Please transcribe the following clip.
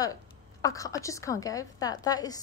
I just can't get over that. That is